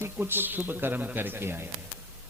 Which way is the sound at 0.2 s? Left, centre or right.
Right.